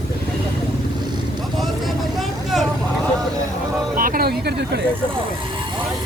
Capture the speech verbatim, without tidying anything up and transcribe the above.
ಆ ಕಡೆ ಹೋಗಿ, ಈ ಕಡೆ ತಿರ್ಕೊಳ್ಳಿ.